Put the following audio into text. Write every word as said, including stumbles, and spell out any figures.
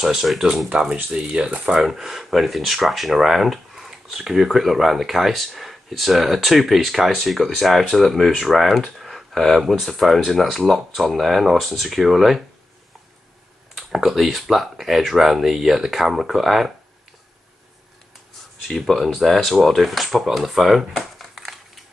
So, so it doesn't damage the, uh, the phone or anything scratching around. So to give you a quick look around the case, it's a, a two-piece case, so you've got this outer that moves around. Uh, once the phone's in, that's locked on there nice and securely. I've got the black edge around the, uh, the camera cut out. So your buttons there. So what I'll do is just pop it on the phone.